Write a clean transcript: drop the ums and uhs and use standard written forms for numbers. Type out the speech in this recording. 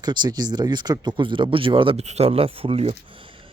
48 lira, 149 lira bu civarda bir tutarla fırlıyor.